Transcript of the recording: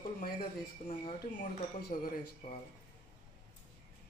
కప్పులు మైదా తీసుకున్నాం కాబట్టి 3 కప్పులు షుగర్ వేసుకోవాలి.